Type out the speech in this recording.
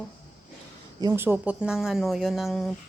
Yung supot ng ano, yun ang.